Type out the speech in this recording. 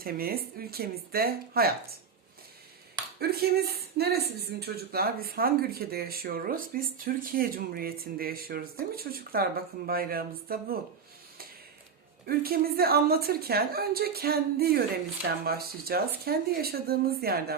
Ünitemiz, ülkemizde hayat. Ülkemiz neresi bizim çocuklar? Biz hangi ülkede yaşıyoruz? Biz Türkiye Cumhuriyeti'nde yaşıyoruz, değil mi çocuklar? Bakın bayrağımız da bu. Ülkemizi anlatırken önce kendi yöremizden başlayacağız. Kendi yaşadığımız yerden.